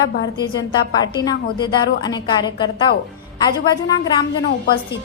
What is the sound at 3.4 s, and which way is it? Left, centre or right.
Speech, centre.